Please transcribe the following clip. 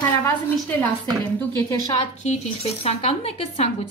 Շաքարավազը միշտ էլ ասել եմ, դուք եթե շատ քիչ, ինչպես ցանկանում եք, ըստ ցանկության։